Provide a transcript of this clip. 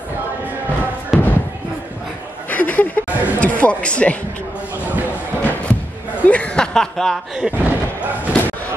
For fuck's sake.